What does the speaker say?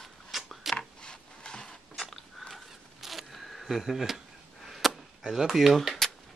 I love you.